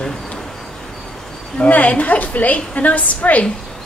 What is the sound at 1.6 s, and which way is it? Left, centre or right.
A woman's voice, left.